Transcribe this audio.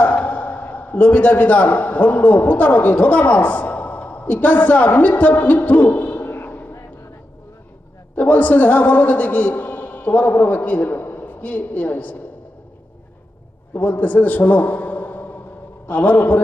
নবী দাবিদার, ভণ্ড, প্রতারক, ধোকাবাজ, ইকাজ্জাব, মিথ্যু। তো বলছে যে হ্যাঁ বলো তো দেখি তোমার উপর আবার কি হলো, কি ইয়ে হয়েছে? তো বলতেছে যে শোনো, আমার উপরে।